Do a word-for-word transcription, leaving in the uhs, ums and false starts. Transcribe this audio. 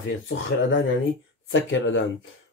تصخ الأذان يعني تسكر الأذان.